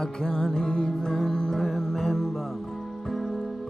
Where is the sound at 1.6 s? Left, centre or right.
Centre.